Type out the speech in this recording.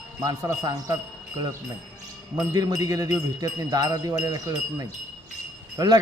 माणसाला सांगतात कळत नाही. मंदिरमध्ये गेलं देव भेटत नाही, दारा देवाल्याला कळत नाही. कळलं?